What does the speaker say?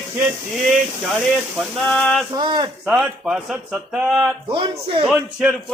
130, 40, 50, 60, 60, 65, 70. 200. 200 रुपये.